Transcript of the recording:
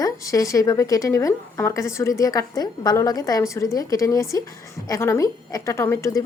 সে সেইভাবে কেটে নেবেন। আমার কাছে ছুরি দিয়ে কাটতে ভালো লাগে, তাই আমি ছুরি দিয়ে কেটে নিয়েছি। এখন আমি একটা টমেটো দিব।